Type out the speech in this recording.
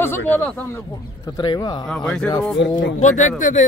तत्रैव वो देखते थे।